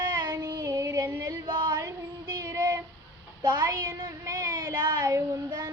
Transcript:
நீர் என்னில் வாழ்கின்றீரே. தாயினும் மேலாய் உந்தன்.